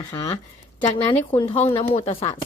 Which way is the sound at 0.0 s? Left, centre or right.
Centre.